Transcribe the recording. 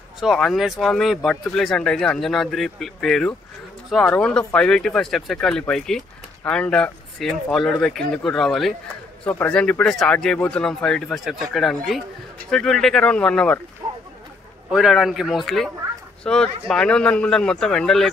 So Anjaneya Swamy birth place అంటే ఇది అంజనాద్రి పేరు. So around 585 steps ఎక్కాలి పైకి, and same followed by కిందకి కూడా రావాలి. సో ప్రజెంట్ ఇప్పుడే స్టార్ట్ చేయబోతున్నాం 585 స్టెప్స్ ఎక్కడానికి. So it will take around 1 hour పోయి రావడానికి మోస్ట్లీ. సో బాగానే ఉంది అనుకుంటాను, మొత్తం ఎండ.